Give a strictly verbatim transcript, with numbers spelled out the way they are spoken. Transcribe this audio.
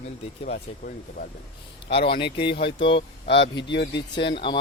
দেখে বাছাই করে নিতে পারবেন। আর অনেকেই হয়তো ভিডিও দিচ্ছেন আমার।